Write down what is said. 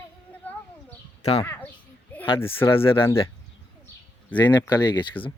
Şimdi ben buldum. Tamam. Ha, o işte. Hadi sıra Zeren'de. Zeynep kaleye geç kızım.